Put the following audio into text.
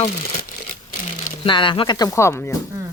น่ะ มันก็จมค่อมอยู่